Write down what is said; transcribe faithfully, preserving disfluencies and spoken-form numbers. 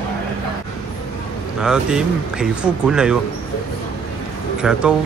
嗱，有點皮膚管理喎，其實都。